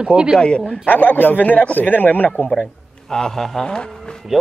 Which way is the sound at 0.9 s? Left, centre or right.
Left.